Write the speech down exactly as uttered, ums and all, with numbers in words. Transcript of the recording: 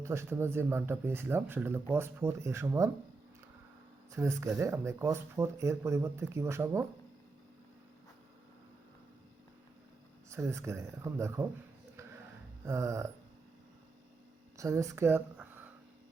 রাশিতে আমরা যে মানটা পেয়েছিলাম সেটা হলো কস ফোর এ সমান সাইন স্কোয়ার এ। আমরা কস ফোর এর পরিবর্তে কি বসাবো? সাইন স্কোয়ার এ। এখন দেখো, সাইন স্কোয়ার।